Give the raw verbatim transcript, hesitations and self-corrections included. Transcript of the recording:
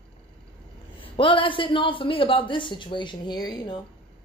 Well, that's it and all for me about this situation here, you know.